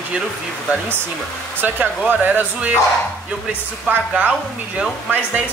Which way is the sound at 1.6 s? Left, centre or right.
Centre.